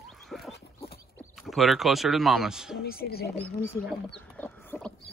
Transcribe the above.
Put her closer to mama's. Let me see the baby. Let me see that one.